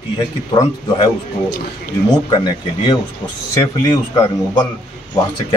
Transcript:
की है कि तुरंत जो है उसको रिमूव करने के लिए उसको सेफली उसका रिमूवल वहाँ से किया।